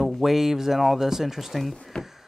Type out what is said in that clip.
Waves and all this interesting.